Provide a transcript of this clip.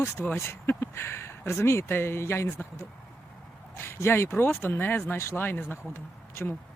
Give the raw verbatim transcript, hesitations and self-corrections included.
Чувствувати. Розумієте, я її не знаходила. Я її просто не знайшла і не знаходила. Чому?